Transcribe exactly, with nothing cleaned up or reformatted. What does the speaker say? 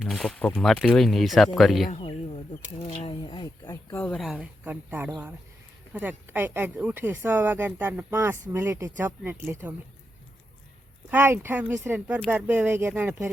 કોક કોક માટી હોય ને એ સાફ કરીએ. હોય એવો દુખે, આ કવર આવે, કંટાળો આવે. બધા ઉઠી સો વાગ્યાને તારને પાંચ મિનિટે જપને જ લીધો મેં. ખાઈને ઠામ મિશ્રણ પરબાર બે વાગ્યા તાણે ફેર.